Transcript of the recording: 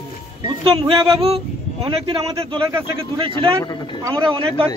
উত্তম ভূঁইয়া বাবু অনেকদিন আমাদের দলের কাছ থেকে দূরে ছিলেন, আমরা অনেকবার।